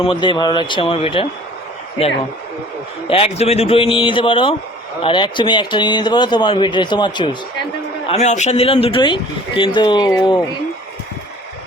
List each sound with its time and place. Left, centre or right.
0.0 s speech: centre
3.1 s speech: left